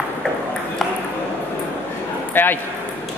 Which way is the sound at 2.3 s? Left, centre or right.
Left.